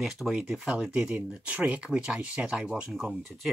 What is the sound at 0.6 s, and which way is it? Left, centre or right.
Speech, centre.